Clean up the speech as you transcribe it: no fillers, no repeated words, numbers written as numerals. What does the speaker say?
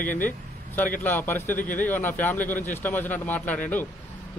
జరిగింది. సార్ ఇట్లా పరిస్థితికి ఇది నా ఫ్యామిలీ గురించి ఇష్టం వచ్చినట్టు మాట్లాడాడు.